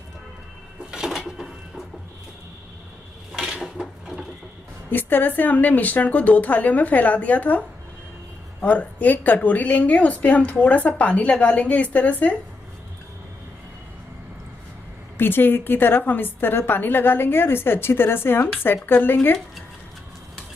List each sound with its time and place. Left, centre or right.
0.9 s a sound: centre
3.3 s dishes: centre
4.8 s a woman's voice: left
8.6 s a woman's voice: left
15.1 s a woman's voice: left